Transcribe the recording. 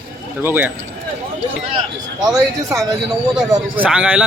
तर बघूया. दादा, याचे सांगायचे 90,000 रुपये. सांगायला.